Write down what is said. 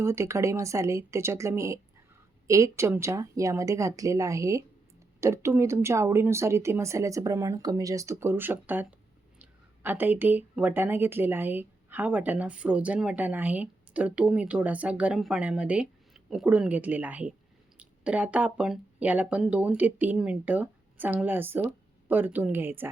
होते खडे मसाले, त्याच्यातला मी एक चमचा यामध्ये घातलेला आहे. तर तुम्ही तुमच्या आवडीनुसार इथे मसाल्याचं प्रमाण कमी जास्त करू शकतात. आता इथे वाटाणा घेतलेला आहे. हा वाटाणा फ्रोझन वाटाणा आहे, तर तो मी थोडासा गरम पाण्यामध्ये उकडून घेतलेला आहे. तर आता आपण याला पण 2 ते 3 मिनटं चांगलं असं परतून घ्यायचं आहे.